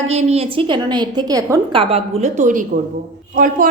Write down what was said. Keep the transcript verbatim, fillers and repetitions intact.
লাগিয়ে নিয়েছি, কেননা এর থেকে এখন কাবাবগুলো তৈরি করব। অল্প।